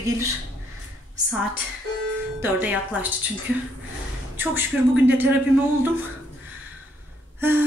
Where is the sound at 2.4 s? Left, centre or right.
Centre.